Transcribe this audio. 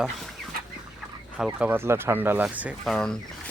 হালকা পাতলা ঠান্ডা লাগছে, কারণ।